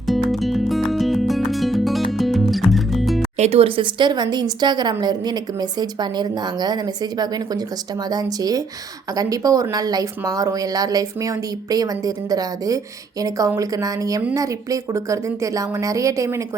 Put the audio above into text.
நேற்று ஒரு சிஸ்டர் வந்து இன்ஸ்டாகிராமில் இருந்து எனக்கு மெசேஜ் பண்ணியிருந்தாங்க. அந்த மெசேஜ் பார்க்கவே எனக்கு கொஞ்சம் கஷ்டமாக தான் இருந்துச்சு. கண்டிப்பாக ஒரு நாள் லைஃப் மாறும், எல்லார் லைஃப்மே வந்து இப்படியே வந்து இருந்துராது. எனக்கு அவங்களுக்கு நான் என்ன ரிப்ளை கொடுக்கறதுன்னு தெரியல. அவங்க நிறைய டைம் எனக்கு.